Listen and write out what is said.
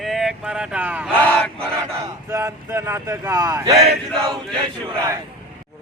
एक मराठा, लाख मराठा. तुमचं आमचं नातं काय? जय जिजाऊ, जय शिवराय.